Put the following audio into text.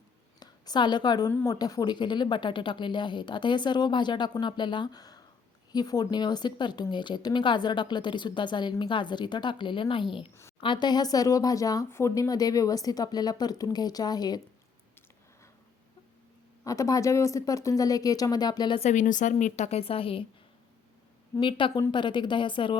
सालं काढून मोठ्या फोडी केलेले बटाटे टाकलेले आहेत. आता हे सर्व भाज्या टाकून आपल्याला ही फोडणी व्यवस्थित परतून घ्यायची आहे. तुम्ही गाजर टाकलं तरीसुद्धा चालेल, मी गाजर इथं टाकलेले नाही आहे. आता ह्या सर्व भाज्या फोडणीमध्ये व्यवस्थित आपल्याला परतून घ्यायच्या आहेत. आता भाज्या व्यवस्थित परतून झाल्या की याच्यामध्ये आपल्याला चवीनुसार मीठ टाकायचं आहे. मीठ टाकून परत एकदा ह्या सर्व